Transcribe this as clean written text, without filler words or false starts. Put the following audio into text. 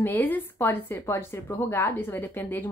Meses, pode ser prorrogado, isso vai depender de